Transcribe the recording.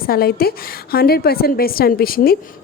అయితే 100% బెస్ట్ అనిపించింది.